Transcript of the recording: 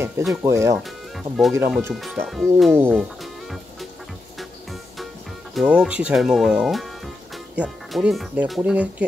빼줄 거예요. 한번 먹이를 한번 줘봅시다. 오, 역시 잘 먹어요. 야, 꼬리, 내가 꼬리 낼게.